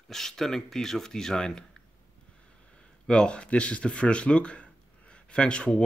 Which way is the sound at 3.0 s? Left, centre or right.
Centre.